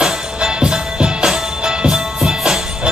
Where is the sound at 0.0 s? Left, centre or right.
Centre.